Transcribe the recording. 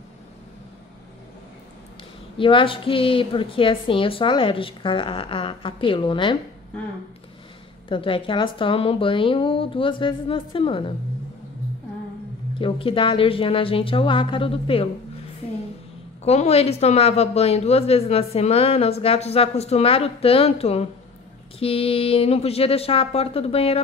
E eu acho que, porque assim, eu sou alérgica a pelo, né? Tanto é que elas tomam banho duas vezes na semana. Que o que dá alergia na gente é o ácaro do pelo. Sim. Como eles tomavam banho duas vezes na semana, os gatos acostumaram tanto que não podia deixar a porta do banheiro.